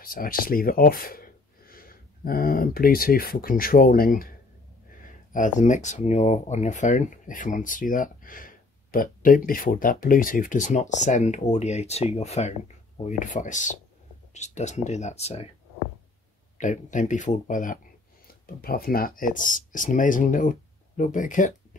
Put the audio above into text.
So I just leave it off. Bluetooth for controlling the Mixxx on your phone if you want to do that. But don't be fooled, that Bluetooth does not send audio to your phone or your device. It just doesn't do that, so don't be fooled by that. But apart from that, it's an amazing little bit of kit.